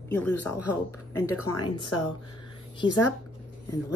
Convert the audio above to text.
You lose all hope and decline. So he's up and